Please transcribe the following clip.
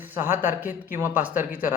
6 तारखेत किंवा 5 तारखेच्या.